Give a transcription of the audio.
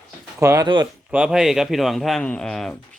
ขอโทษขออภัยกับพี่น้องทาง